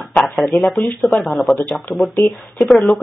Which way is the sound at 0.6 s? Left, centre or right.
Centre.